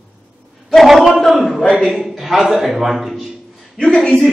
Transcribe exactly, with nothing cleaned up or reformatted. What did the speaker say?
The horizontal writing has an advantage. You can easily